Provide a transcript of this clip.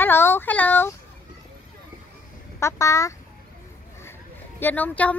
Hello, hello. Papa. យកនំចុះ។